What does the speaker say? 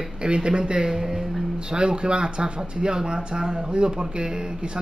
Evidentemente sabemos que van a estar fastidiados y van a estar jodidos porque quizás.